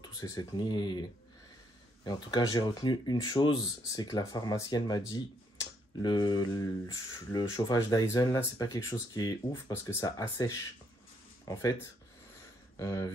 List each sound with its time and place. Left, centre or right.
0.2 s speech: centre
2.0 s speech: centre